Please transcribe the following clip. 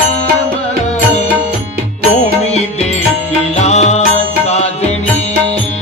तुम्ही देखिला साजणी.